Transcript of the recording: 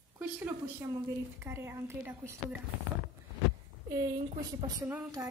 Questo lo possiamo verificare anche da questo grafico, in cui si possono notare